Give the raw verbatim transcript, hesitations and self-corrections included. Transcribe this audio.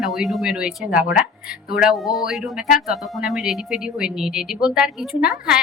ওই রুমে রয়েছে ওরা, তো ওরা ও ওই রুমে থাক, ততক্ষণ আমি রেডি ফেডি হয়ে নিই। রেডি বলতে আর কিছু না, হ্যাঁ।